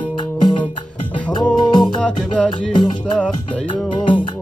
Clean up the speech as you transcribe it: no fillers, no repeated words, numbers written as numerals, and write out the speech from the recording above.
محروقة كباجي واشتاقت العيون.